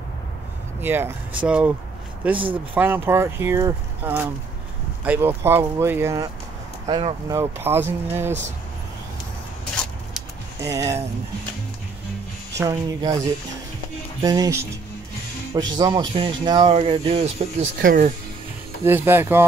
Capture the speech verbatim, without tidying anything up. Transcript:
Yeah, so this is the final part here. Um, I will probably, uh, I don't know, pausing this and showing you guys it finished, which is almost finished now. All I gotta do is put this cover, this back on.